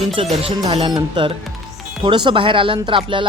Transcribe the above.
दर्शन झाल्यानंतर थोडंसं बाहेर आल्यानंतर आपल्याला.